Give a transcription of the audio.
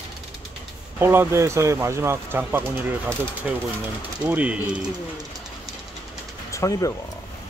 폴란드에서의 마지막 장바구니를 가득 채우고 있는 우리. 1200원.